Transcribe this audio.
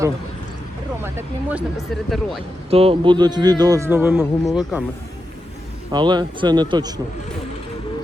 Рома, так не можна посеред дороги. То будуть відео з новими гумовиками. Але це не точно.